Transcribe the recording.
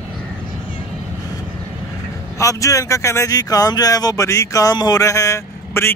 अब जो इनका कहना है जी काम जो है वो बारीक काम हो रहा है, बारीक।